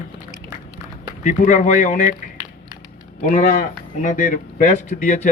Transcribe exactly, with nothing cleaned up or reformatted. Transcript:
ত্রিপুরার হয়ে অনেক ওনারা ওনাদের বেস্ট দিয়েছে।